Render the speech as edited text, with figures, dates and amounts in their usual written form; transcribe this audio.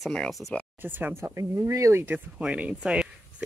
Somewhere else as well. Just found something really disappointing. So